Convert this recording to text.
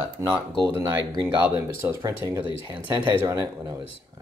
Not golden-eyed Green Goblin, but still is printing because I used hand sanitizer on it when I was